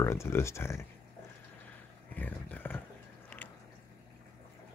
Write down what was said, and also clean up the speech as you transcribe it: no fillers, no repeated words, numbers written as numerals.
Into this tank. And